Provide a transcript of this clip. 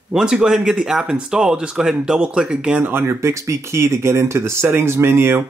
Once you go ahead and get the app installed, just go ahead and double click again on your Bixby key to get into the settings menu.